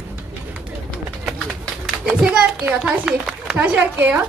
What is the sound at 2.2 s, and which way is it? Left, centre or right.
A child's voice, centre.